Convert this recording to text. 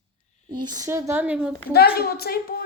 І ще далі ми Далі оцей.